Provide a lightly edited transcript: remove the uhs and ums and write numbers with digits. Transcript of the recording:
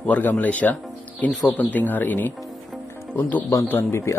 Warga Malaysia, info penting hari ini untuk bantuan BPR.